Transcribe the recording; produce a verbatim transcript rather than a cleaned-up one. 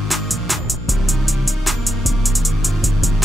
(no speech)